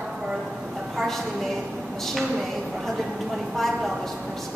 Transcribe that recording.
For a partially made, machine made for $125 per square.